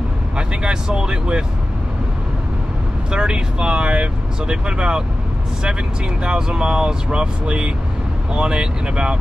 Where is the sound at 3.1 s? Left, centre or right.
Right.